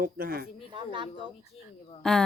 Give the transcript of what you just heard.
ตกนะฮะ สิมีคู่อยู่บ่ มีคิงอยู่บ่